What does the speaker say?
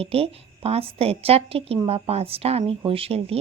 4টে কিংবা 5টা আমি হুইসেল দিয়ে।